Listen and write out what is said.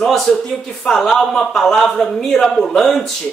Nossa, eu tenho que falar uma palavra mirabolante.